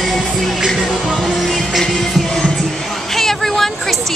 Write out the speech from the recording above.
Hey everyone, Christy.